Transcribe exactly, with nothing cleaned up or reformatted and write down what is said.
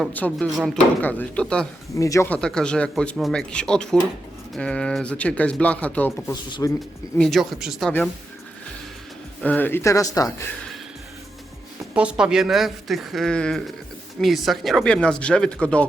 Co by wam tu pokazać? To ta miedziocha taka, że jak powiedzmy mam jakiś otwór, e, za cienka jest blacha, to po prostu sobie miedziochę przystawiam. E, I teraz tak, pospawiene w tych e, miejscach, nie robiłem na zgrzewy, tylko do.